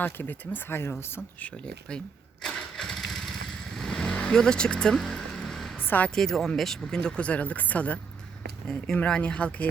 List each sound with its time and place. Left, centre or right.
0.0 s speech: left
1.4 s speech: centre
2.4 s engine starting: centre
3.8 s vehicle: centre
5.8 s a sound: left
6.1 s speech: centre
8.6 s speech: centre